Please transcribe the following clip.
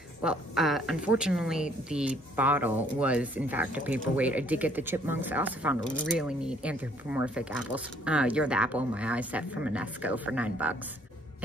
Well, unfortunately, the bottle was, in fact, a paperweight. I did get the chipmunks. I also found a really neat anthropomorphic apples, You're the Apple in My Eye set from Enesco for $9.